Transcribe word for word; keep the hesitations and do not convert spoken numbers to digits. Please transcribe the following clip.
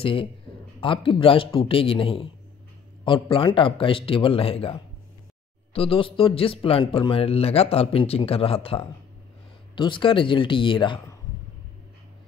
से आपकी ब्रांच टूटेगी नहीं और प्लांट आपका स्टेबल रहेगा। तो दोस्तों, जिस प्लांट पर मैं लगातार पिंचिंग कर रहा था तो उसका रिजल्ट ये रहा।